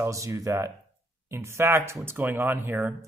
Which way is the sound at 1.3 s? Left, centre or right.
Right.